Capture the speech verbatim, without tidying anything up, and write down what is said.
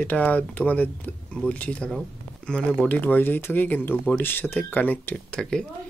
এটা তোমাদের বলছি, তারাও মানে বডির বাইরেই থাকে কিন্তু বডির সাথে কানেক্টেড থাকে।